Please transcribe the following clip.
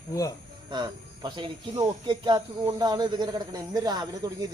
ആ, പക്ഷെ എനിക്ക് നോക്കി വെക്കാത്തത് കൊണ്ടാണ് ഇതിങ്ങനെ കിടക്കണത്. ഇന്ന് രാവിലെ തുടങ്ങി.